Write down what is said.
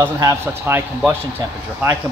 Doesn't have such high combustion temperature. High